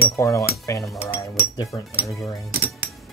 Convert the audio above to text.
Unicorno, and Phantom Orion with different energy rings.